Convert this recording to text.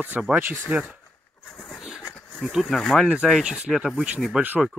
Собачий след. Ну, тут нормальный заячий след обычный, большой.